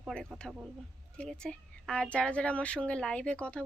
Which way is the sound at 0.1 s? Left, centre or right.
Centre.